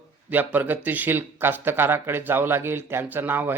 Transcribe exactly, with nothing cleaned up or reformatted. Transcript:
या प्रगतिशील कास्तकाराकडे जावं लागेल. त्यांचं नाव आहे.